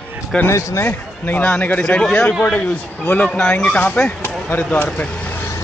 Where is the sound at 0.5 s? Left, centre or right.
Left.